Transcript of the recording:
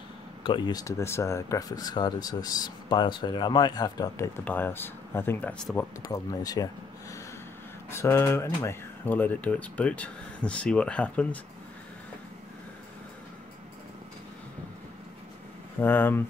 Got used to this graphics card. It's a BIOS failure. I might have to update the BIOS. I think that's what the problem is here. So anyway, we'll let it do its boot and see what happens.